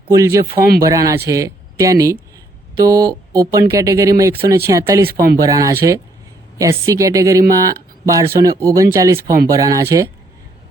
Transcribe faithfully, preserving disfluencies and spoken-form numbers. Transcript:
કુલ જે ફોર્મ ભરાણા છે તેની, તો ઓપન કેટેગરીમાં એકસો ને છેતાલીસ ફોર્મ ભરાણા છે. એસસી કેટેગરીમાં બારસો ને ઓગણચાલીસ ફોર્મ ભરાણા છે.